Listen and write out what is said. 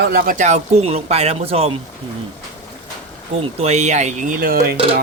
แล้วเราก็จะเอากุ้งลงไปท่านผู้ชม กุ้งตัวใหญ่อย่างนี้เลยเนาะ